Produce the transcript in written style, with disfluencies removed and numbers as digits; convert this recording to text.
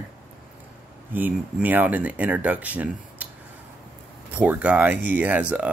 He meowed in the introduction. Poor guy. He has